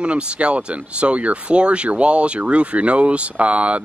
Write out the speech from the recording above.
Skeleton. So your floors, your walls, your roof, your nose,